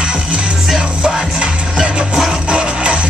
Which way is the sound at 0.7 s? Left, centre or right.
Right.